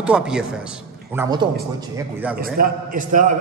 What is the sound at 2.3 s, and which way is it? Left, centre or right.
A man's voice, right.